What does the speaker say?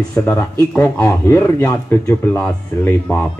Saudara Ikong akhirnya 17-15.